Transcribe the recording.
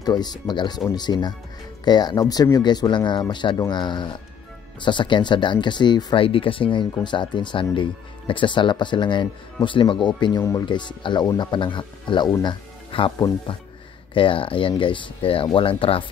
Is mag alas 11 na. Kaya na-observe nyo guys, walang masyadong sasakyan sa daan kasi Friday kasi ngayon kung sa atin Sunday. Nagsasala pa sila ngayon. Mostly mag-open yung mall guys alauna pa ng alauna hapon pa. Kaya ayan guys, kaya walang traffic.